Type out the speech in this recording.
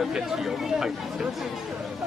天气有太天气。